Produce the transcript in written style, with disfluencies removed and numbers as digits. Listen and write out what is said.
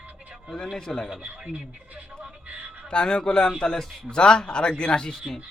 ওই জন্যই চলে গেল। তা আমিও বললাম তাহলে যা, আরেকদিন আসিস নি।